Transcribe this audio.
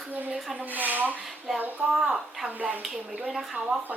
เคืองเลยค่ะน้องๆ แล้วก็ทางแบรนด์เคลมไว้ด้วยนะคะว่าขน